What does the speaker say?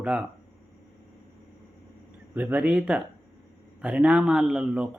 విపరీత పరిణామాలలో.